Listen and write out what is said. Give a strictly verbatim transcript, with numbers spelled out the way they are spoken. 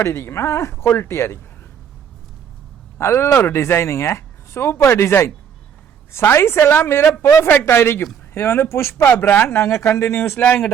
இருக்குமா, குவாலிட்டியாக இருக்கும். நல்ல ஒரு டிசைனுங்க, super design. Size எல்லாம் இதில் பர்ஃபெக்டாக இருக்கும். இது வந்து புஷ்பா பிராண்ட். நாங்கள் கண்டினியூஸ்லாக எங்கிட்ட.